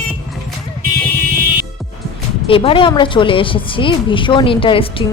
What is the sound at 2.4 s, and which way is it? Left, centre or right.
A woman's voice, left.